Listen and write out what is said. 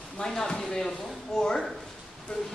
Might not be available, or from